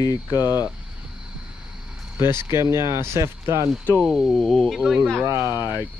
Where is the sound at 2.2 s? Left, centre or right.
Right.